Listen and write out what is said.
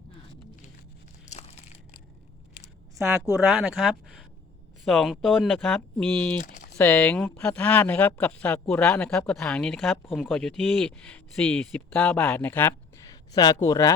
ซากุระนะครับ สองต้นนะครับ มีแสงพระธาตุนะครับ กับซากุระนะครับ กระถางนี้นะครับ ผมขออยู่ที่ 49 บาทนะครับ ซากุระ